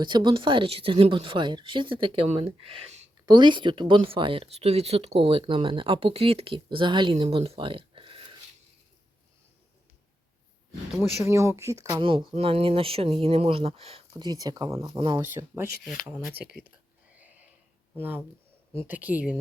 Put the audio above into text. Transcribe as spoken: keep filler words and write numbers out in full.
Це Бонфайр чи це не Бонфайр? Що це таке в мене? По листю то Бонфайр, сто відсотків, як на мене, а по квітки взагалі не Бонфайр. Тому що в нього квітка, ну, вона ні на що, її не можна. Подивіться, яка вона. Вона ось, бачите, яка вона, ця квітка. Вона не такий він.